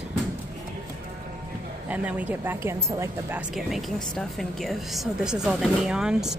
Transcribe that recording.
And then we get back into like the basket making stuff and gifts. So this is all the neons.